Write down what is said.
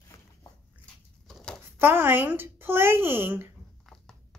Find playing.